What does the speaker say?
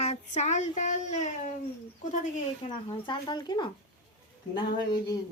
আর চাল ডাল কোথা থেকে কেনা হয়? চাল ডাল কেনা? কেনা হয় এই যে।